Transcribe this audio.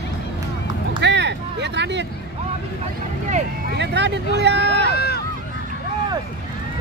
Oke, lihat Radit. Lihat Radit Mulia.